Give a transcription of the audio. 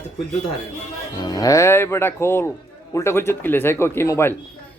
খুলতে তো হারে। এই বেটা খোল, উল্টা খুলছত কিলে সাই কি মোবাইল?